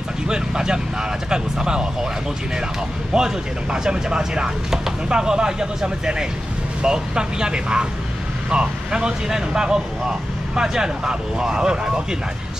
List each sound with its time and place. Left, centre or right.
0.3 s vehicle: centre
1.3 s speech: centre
3.1 s speech: centre